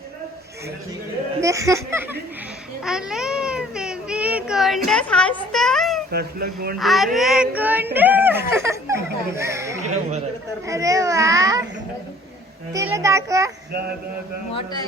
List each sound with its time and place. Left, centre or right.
1.4 s a child's voice: centre
2.8 s child singing: centre
4.9 s a sound: centre
6.1 s speech: right
6.7 s child singing: centre
7.9 s a child's voice: centre
9.8 s speech: right
10.7 s a child's voice: centre
12.7 s a child's voice: centre
14.5 s a man's voice: centre